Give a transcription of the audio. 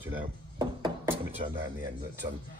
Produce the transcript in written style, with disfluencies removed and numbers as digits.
You know, and it turned out in the end that